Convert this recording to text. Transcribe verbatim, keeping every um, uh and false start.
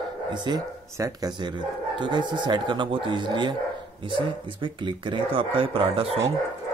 इसे सेट कैसे करें। तो गाइस इसे सेट करना बहुत ईजिली है। इसे इस पर क्लिक करेंगे तो आपका ये पराडा सॉन्ग।